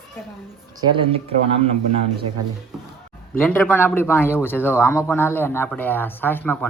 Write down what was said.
કરવાનું. ચેલેન્જ નથી કરવાનું, આમને બનાવવાનું છે ખાલી. બ્લેન્ડર પણ આપણી પાસે એવું છે, જો આમાં પણ હાલે અને આપણે આ છાશમાં પણ.